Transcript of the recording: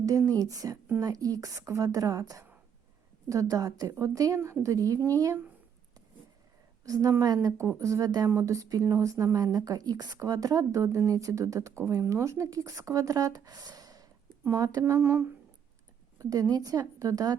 Одиниця на х квадрат додати 1 дорівнює. В знаменнику зведемо до спільного знаменника х квадрат, до одиниці додатковий множник х квадрат, матимемо одиниця додати.